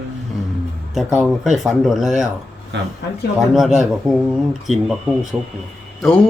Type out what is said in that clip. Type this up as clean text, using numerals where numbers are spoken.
อืม แต่เก่าเคยฝันโดนแล้ว ครับ ฝันเกี่ยว ฝันว่าได้บักฮุงกินบักฮุงสุกนี่ โอ้